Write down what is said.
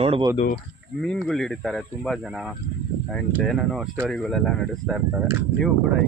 ನೋಡ್ಬೋದು, ಮೀನುಗಳು ಹಿಡಿತಾರೆ ತುಂಬ ಜನ. ಆ್ಯಂಡ್ ಏನೇನೋ ಸ್ಟೋರಿಗಳೆಲ್ಲ ನಡೆಸ್ತಾ ಇರ್ತಾರೆ. ನೀವು ಕೂಡ.